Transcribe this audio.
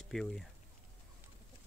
Спелые.